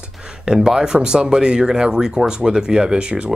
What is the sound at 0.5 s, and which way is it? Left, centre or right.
A man's voice, centre.